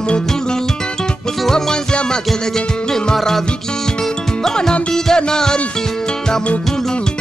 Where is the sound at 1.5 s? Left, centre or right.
Centre.